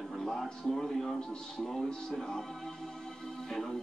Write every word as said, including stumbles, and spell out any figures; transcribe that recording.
Relax, lower the arms and slowly sit up. And